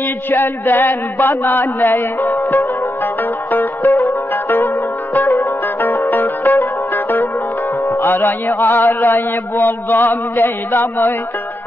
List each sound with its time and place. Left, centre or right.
0.3 s music: left
3.5 s music: left